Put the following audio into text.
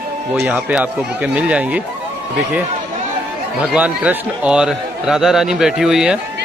वो यहाँ पे आपको बुकें मिल जाएंगी। देखिए भगवान कृष्ण और राधा रानी बैठी हुई हैं।